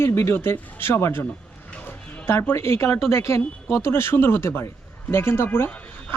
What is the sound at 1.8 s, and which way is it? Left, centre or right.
Music, left.